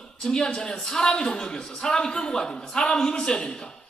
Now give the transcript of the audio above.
증기기관 전에는 사람이 동력이었어. 사람이 끌고 가야 되니까. 사람이 힘을 써야 되니까.